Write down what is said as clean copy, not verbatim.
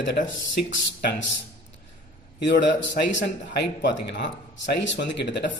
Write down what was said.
கிட்டத்தட்ட 6 டன்ஸ். இதோட size and height பார்த்தீங்கன்னா சைஸ் வந்து கிட்டத்தட்ட